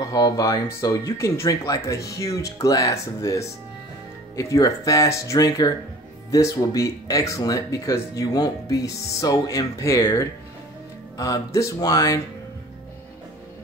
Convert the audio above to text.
Alcohol volume, so you can drink like a huge glass of this. If you're a fast drinker, this will be excellent because you won't be so impaired. This wine